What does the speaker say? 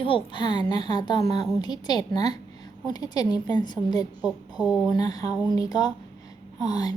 6ผ่านนะคะ ต่อมาองค์ที่7นะ องค์ที่7นี้เป็นสมเด็จปกโพนะคะ องค์นี้ก็